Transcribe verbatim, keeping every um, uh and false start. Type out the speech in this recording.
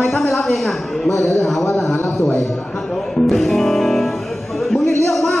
ไมท่านไม่รับเองอ่ะ ไม่เดี๋ยวจะหาว่าทหารรับสวย มึงนี่เรื่องมาก